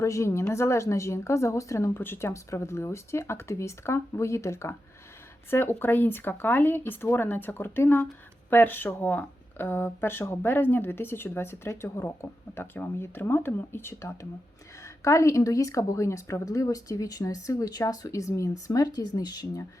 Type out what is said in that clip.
Ворожінні: незалежна жінка з загостреним почуттям справедливості, активістка, воїтелька. Це українська Калі, і створена ця картина 1 березня 2023 року. Отак я вам її триматиму і читатиму. Калі – індуїстська богиня справедливості, вічної сили, часу і змін, смерті і знищення.